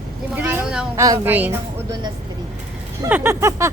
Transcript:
5 araw na akong kumakain Ah, green. ng udon na street.